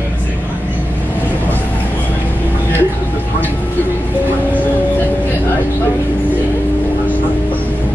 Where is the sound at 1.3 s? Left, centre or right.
Left.